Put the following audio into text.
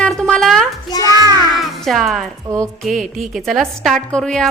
तुम्हाला? चार. ओके, ठीक आहे, चला स्टार्ट करूया.